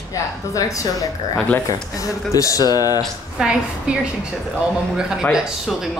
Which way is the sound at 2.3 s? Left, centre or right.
Left.